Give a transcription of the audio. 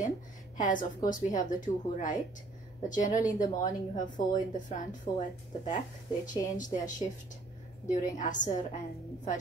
Has, of course, we have the two who write, but generally in the morning you have four in the front, four at the back. They change their shift during Asr and Fajr.